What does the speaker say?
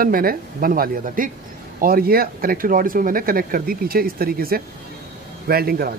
मैंने बनवा लिया था, ठीक। और ये कनेक्टिंग रॉड इसमें मैंने कनेक्ट कर दी पीछे इस तरीके से वेल्डिंग करा।